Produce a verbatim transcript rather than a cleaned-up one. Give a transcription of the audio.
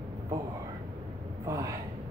Four, five.